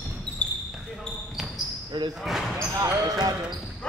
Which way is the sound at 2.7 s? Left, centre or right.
Right.